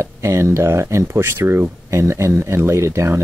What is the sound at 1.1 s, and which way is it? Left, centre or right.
Speech, right.